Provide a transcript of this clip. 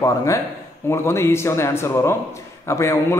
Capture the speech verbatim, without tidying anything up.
பாருங்கள், உங்களுக்கு வந்து ஈஸியாக வந்து ஆன்சர் வரும். அப்போ உங்களுக்கு.